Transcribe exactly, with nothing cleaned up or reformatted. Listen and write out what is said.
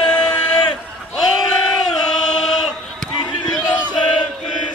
Ole, ola! I tylko sępy.